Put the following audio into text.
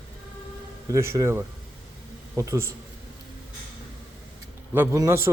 Bir de şuraya bak. 30. La bu nasıl?